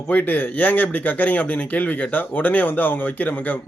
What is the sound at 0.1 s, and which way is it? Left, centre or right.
A man's voice, left.